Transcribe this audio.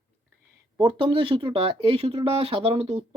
প্রথম যে সূত্রটা, এই সূত্রটা সাধারণত।